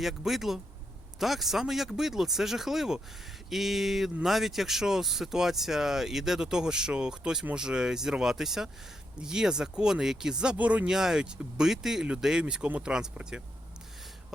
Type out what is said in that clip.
Як бидло. Так, саме як бидло, це жахливо. І навіть якщо ситуація йде до того, що хтось може зірватися, є закони, які забороняють бити людей у міському транспорті.